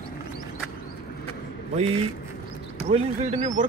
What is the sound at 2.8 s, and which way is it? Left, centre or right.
Speech, right.